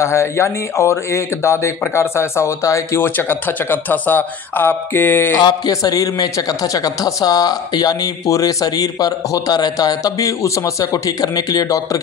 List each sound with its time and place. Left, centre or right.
0.0 s speech: left
3.0 s speech: left
5.4 s a man's voice: left